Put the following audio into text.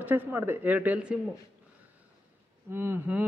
Purchase ಮಾಡಿದೆ Airtel SIM. ಹ್ಞೂ.